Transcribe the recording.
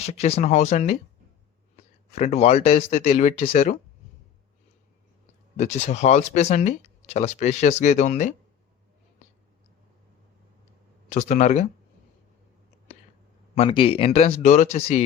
Construct చేసిన house అండి. Front wall tiles అయితే ఎలివేట్ చేశారు. ఇది వచ్చేసి హాల్ స్పేస్ అండి. చాలా స్పేషియస్గా అయితే ఉంది. చూస్తున్నారుగా, మనకి ఎంట్రన్స్ డోర్ వచ్చేసి.